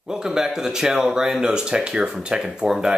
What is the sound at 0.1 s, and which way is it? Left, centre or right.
Speech, centre.